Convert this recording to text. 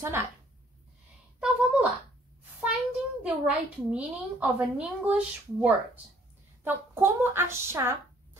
Dicionário. Então vamos lá. Finding the right meaning of an English word. Então, como achar